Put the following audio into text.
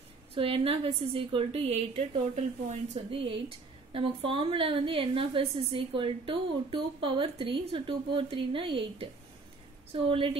So n of S is equal to 8, total points வந்து 8. நமக்கு formula வந்து n of S is equal to 2 power 3. So 2 power 3னா 8. So let